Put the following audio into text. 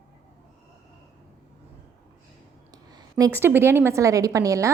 Next biryani masala ready பண்ணிடலாம்.